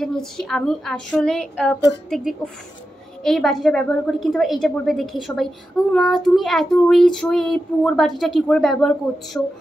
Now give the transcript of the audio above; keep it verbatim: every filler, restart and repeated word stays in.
নিয়েছি আমি আসলে প্রত্যেক দিন উফ এই বাটিটা ব্যবহার করি, কিন্তু আবার এইটা বলবে দেখে সবাই, ও মা তুমি এত রিচ হয়ে এই পুয়ার বাটিটা কী করে ব্যবহার করছো।